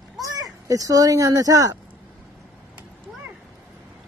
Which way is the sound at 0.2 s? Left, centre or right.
Right.